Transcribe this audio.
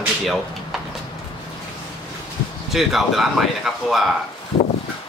ก๋วยเตี๋ยว ชื่อเก่าแต่ร้านใหม่นะครับ เพราะว่า